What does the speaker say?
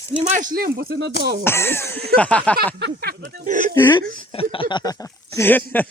Знімай шлем, бо це надовго.